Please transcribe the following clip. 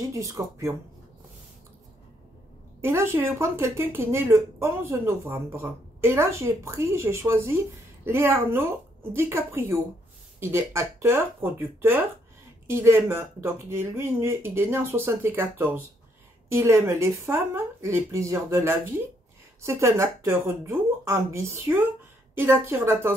Du scorpion. Et là, je vais prendre quelqu'un qui est né le 11 novembre. Et là, j'ai choisi Leonardo DiCaprio. Il est acteur, producteur. Il aime, donc il est né en 74. Il aime les femmes, les plaisirs de la vie. C'est un acteur doux, ambitieux. Il attire l'attention.